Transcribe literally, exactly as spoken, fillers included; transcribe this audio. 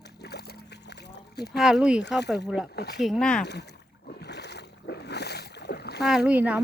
สิพาลุยเข้าไปพุ่นละไปเทียงหน้าพุ่น พาลุยน้ำ